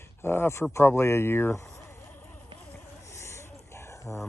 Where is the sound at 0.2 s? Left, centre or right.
Left.